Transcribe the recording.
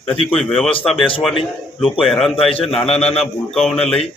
નથી કોઈ વ્યવસ્થા બેસવાની, લોકો હેરાન થાય છે નાના નાના ભૂલકાઓને લઈ.